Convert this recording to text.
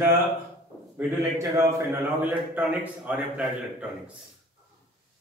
The video lecture of analog electronics or applied electronics.